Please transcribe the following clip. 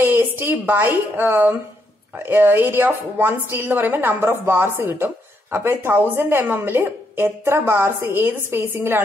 AST by area of one steel എന്ന് പറയുമ്പോൾ number of bars കിട്ടും. അപ്പൊ 1000 mm എത്ര ബാർസ് ഏത് സ്പേസിംഗിലാണ്.